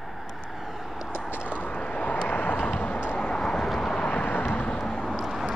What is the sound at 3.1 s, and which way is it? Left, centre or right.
Vehicle, centre.